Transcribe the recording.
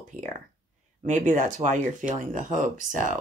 Here. Maybe that's why you're feeling the hope. So.